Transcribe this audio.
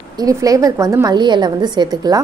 இனி ஃப்ளேவருக்கு வந்து மல்லி இலை வந்து சேர்த்துக்கலாம்.